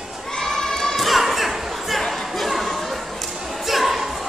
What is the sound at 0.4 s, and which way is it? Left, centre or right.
Crowd, centre.